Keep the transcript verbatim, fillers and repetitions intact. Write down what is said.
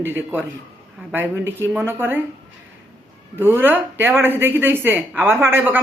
করে। আর ভাই বোনটি কি মনে করে, দূর টিয়া ফাটাইছে দেখি দইছে, আবার ফাটাইবো।